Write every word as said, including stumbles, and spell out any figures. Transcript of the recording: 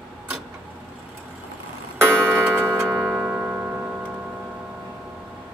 (no speech)